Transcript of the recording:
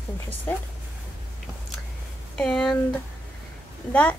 Interested. And that